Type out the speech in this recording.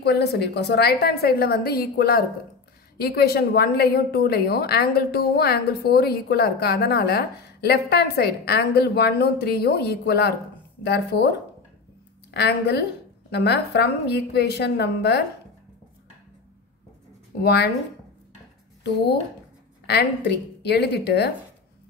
ஈக்குவல்னு சொல்லியிருக்கோம். So right hand சைடில் வந்து ஈக்குவலாக இருக்குது. ஈக்குவேஷன் ஒன்லையும் டூலையும் ஆங்கிள் டூவும் ஆங்கிள் ஃபோரும் ஈக்குவலாக இருக்குது. அதனால் left hand side angle ஒன்னும் த்ரீயும் ஈக்குவலாக இருக்கும். தேர்ஃபோர் ஆங்கிள் நம்ம from equation number 1, 2 and 3 எழுதிட்டு.